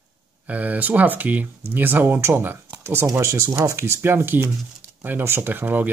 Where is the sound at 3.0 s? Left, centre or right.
Right.